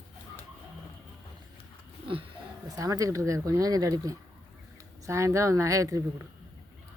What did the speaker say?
சமைச்சிக்கிட்டு இருக்காரு, கொஞ்ச நேரம் அடிப்பேன். சாயந்தரம் அந்த நகையை திருப்பி கொடு.